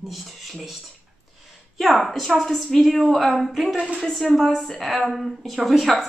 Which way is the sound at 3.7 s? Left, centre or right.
Right.